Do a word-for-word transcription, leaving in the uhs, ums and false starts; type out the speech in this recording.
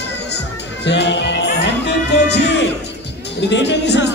자, 완등까지 우리 네 명의 선수.